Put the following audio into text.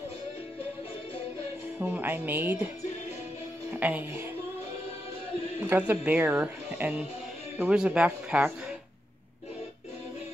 Whom I made. I got the bear, and it was a backpack.